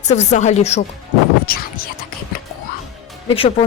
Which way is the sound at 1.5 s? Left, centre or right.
Left.